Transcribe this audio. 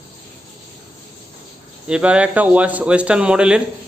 এবারে একটা ওয়েস্টার্ন মডেলের।